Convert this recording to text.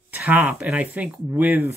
top. And I think with